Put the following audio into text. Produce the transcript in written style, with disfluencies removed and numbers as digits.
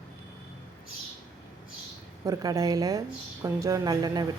ஒரு கடாயில் கொஞ்சம் நல்லெண்ணெய் விட்டு.